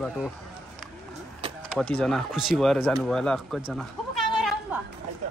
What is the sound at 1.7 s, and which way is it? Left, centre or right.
Speech, centre.